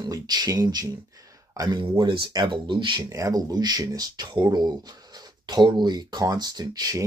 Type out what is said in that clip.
Changing. I mean, what is evolution? Evolution is totally constant change.